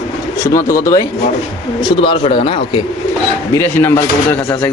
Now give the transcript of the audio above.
শুধুমাত্র কত ভাই? শুধু 1200 টাকা না? ওকে, 82 নাম্বার কবুতরের কাছে আছে।